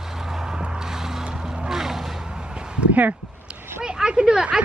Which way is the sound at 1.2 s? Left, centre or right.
Right.